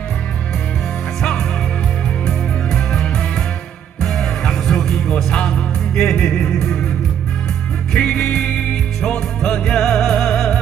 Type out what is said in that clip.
아사! 남 속이고 사는 게 그리 좋더냐.